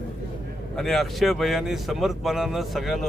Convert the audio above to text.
आणि अक्षय भैयांनी समर्थपणानं सगळ्या.